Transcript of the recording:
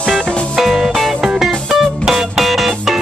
(no speech)